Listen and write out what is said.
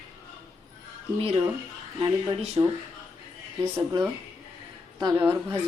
मिरं आणि बडीशोप हे सगळं तव्यावर भाजून.